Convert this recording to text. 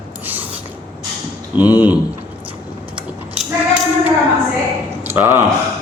Lagyan mo ng kalamansi. Ah.